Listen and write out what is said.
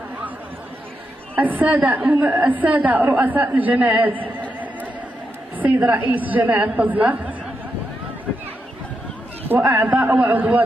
السادة رؤساء الجماعات، السيد رئيس جماعة تزناخت وأعضاء وعضوات.